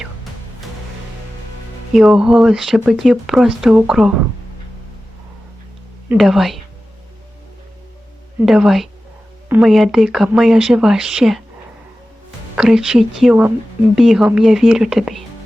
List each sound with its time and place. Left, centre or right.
1.9 s speech: centre
6.1 s speech: centre
8.4 s speech: centre
12.5 s speech: centre